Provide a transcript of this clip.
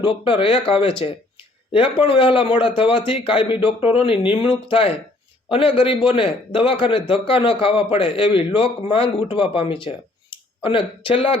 Doctor એક આવે છે, એ પણ વહેલા મોડા થવાથી કાયમી ડૉક્ટરોની નિમણૂક થાય અને ગરીબોને દવાખાને ધક્કા ન ખાવા પડે એવી લોક માંગ ઉઠવા પામી છે. અને છેલ્લા